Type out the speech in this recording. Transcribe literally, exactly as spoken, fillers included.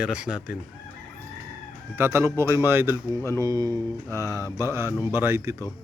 Peras natin. Nagtatanong po kayo mga idol kung anong, uh, ba, anong variety to.